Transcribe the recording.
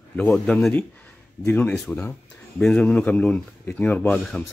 اللي هو قدامنا دي لون أسود. ها بينزل منه كام لون؟ 2 4 5.